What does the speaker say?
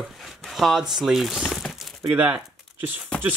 Hard sleeves. Look at that. Just